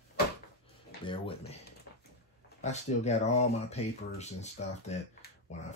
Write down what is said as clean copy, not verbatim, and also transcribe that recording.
Bear with me. I still got all my papers and stuff that when I